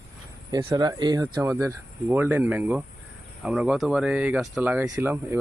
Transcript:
এছাড়া এই হচ্ছে আমাদের গোল্ডেন ম্যাঙ্গো। আমরা গতবারে এই গাছটা লাগাইছিলাম।